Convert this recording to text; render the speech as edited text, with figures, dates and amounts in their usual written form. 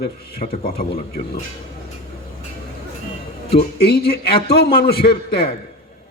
সাথে কথা বলার জন্য। তো এই যে এত মানুষের ত্যাগ।